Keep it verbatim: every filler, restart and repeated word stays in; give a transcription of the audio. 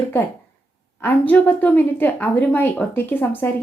തീർക്കാൻ അഞ്ചോ പത്തോ മിനിറ്റ് അവരുമായി ഒറ്റയ്ക്ക് സംസാരിക്കാൻ.